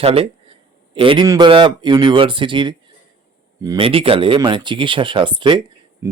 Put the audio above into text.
সালে এডিনবরা ইউনিভার্সিটির মেডিকেলে মানে চিকিৎসা শাস্ত্রে।